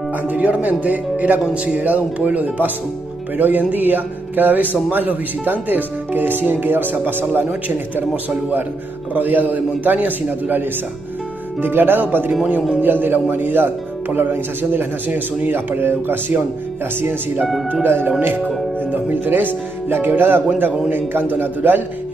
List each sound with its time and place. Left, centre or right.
0.3 s a man's voice: right
9.1 s a man's voice: right
15.0 s a man's voice: right
15.5 s speech: right
18.9 s speech: right